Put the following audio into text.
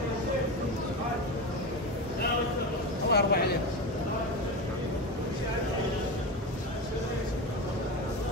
الله يرضى عليك.